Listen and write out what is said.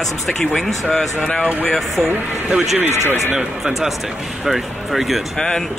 Some sticky wings, so now we're full. They were Jimmy's choice and they were fantastic. Very, very good. And